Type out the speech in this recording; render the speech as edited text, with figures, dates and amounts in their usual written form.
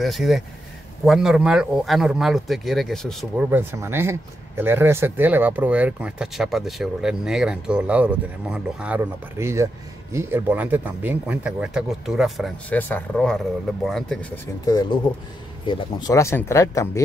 Decide cuán normal o anormal usted quiere que su Suburban se maneje. El RST le va a proveer con estas chapas de Chevrolet negras en todos lados. Lo tenemos en los aros, en la parrilla. Y el volante también cuenta con esta costura francesa roja alrededor del volante que se siente de lujo. Y la consola central también.